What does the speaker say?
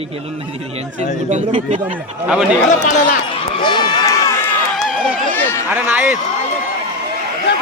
हा, पण निघाला. अरे नाहीच.